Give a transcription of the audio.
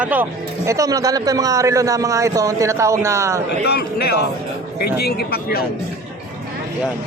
Ito, naghanap kayo mga relo na mga ito, ang tinatawag na Ito, Leo, kay Jinkee Pacquiao. Yan.